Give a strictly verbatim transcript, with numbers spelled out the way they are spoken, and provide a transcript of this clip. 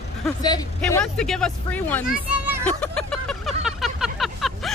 He wants to give us free ones.